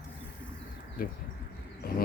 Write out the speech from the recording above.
ดู